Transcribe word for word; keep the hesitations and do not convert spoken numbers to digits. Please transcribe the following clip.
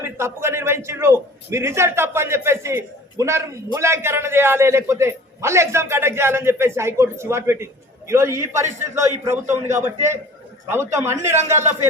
మీరు తప్పుగా నిర్వహించిండ్రు, మీ రిజల్ట్ తప్పు అని చెప్పేసి పునర్మూల్యాంకరణ చేయాలి, లేకపోతే మళ్ళీ ఎగ్జామ్ కండక్ట్ చేయాలని చెప్పేసి హైకోర్టు చివాటు పెట్టింది. ఈరోజు ఈ పరిస్థితిలో ఈ ప్రభుత్వం ఉంది కాబట్టి ప్రభుత్వం అన్ని రంగాల్లో ఫెయిల్.